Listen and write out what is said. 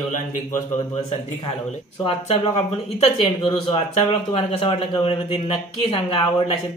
जेवला आणि big boss बघत बघत संत्री खायला लागले. सो आजचा ब्लॉग आपण इथंच एंड करू. सो आजचा ब्लॉग तुम्हाला कसा वाटला कमेंटमध्ये नक्की सांगा. आवडला असेल.